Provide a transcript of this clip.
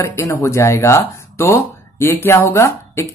इन हो जाएगा तो ये क्या होगा, एक।